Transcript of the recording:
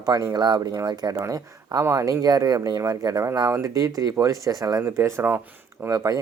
அப்பா நீங்களா அப்படிங்கிற மாதிரி கேட்டோடனே, ஆமாம் நீங்கள் யார் அப்படிங்கிற மாதிரி கேட்டவன், நான் வந்து D3 police ஸ்டேஷன்லேருந்து பேசுகிறோம், உங்கள் பையன்.